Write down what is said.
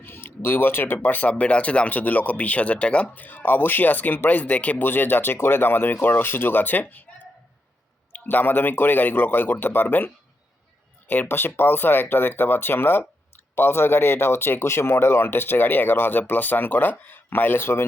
2 বছরের paper update আছে, দাম হচ্ছে 2,20,000 টাকা। অবশ্যই আস্কিং প্রাইস, দেখে বুঝে যাচাই করে দামাদামি করার সুযোগ আছে, দামাদামি করে গাড়িগুলো ক্রয় করতে পারবেন। এর পাশে পালসার একটা দেখতে পাচ্ছি আমরা। পালসার গাড়ি, এটা হচ্ছে 21-এ মডেল, অন টেস্টের গাড়ি, 11,000 প্লাস রান করা, মাইলেজ পাবেন।